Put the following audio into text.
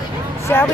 Shelby.